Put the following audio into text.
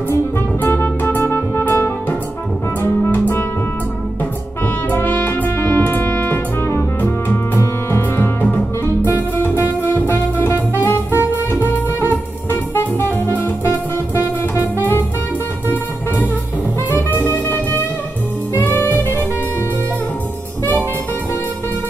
(no speech)